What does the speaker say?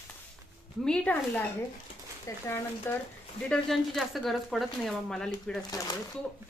मीठ आणलं आहे. त्याच्यानंतर डिटर्जंटची जास्त गरज पडत नाही मला लिक्विड असल्यामुळे. सो.